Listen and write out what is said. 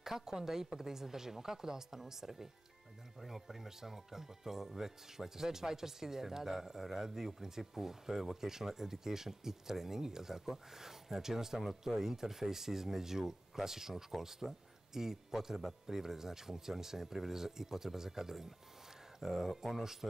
Kako onda ipak da ih zadržimo? Kako da ostanu u Srbiji? Da napravimo primjer samo kako to VET, švajcarski sistem da radi. U principu to je vocational education i training, je li tako? Znači, jednostavno to je interfejs između klasičnog školstva i potreba privrede, znači funkcionisanje privrede i potreba za kadrovima. Ono što